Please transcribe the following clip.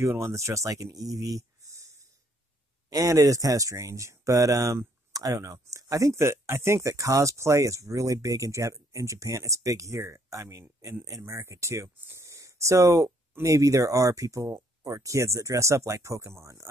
And one that's dressed like an Eevee. And it is kind of strange, but I don't know. I think that cosplay is really big in Japan. It's big here. I mean, in America too. So maybe there are people or kids that dress up like Pokemon.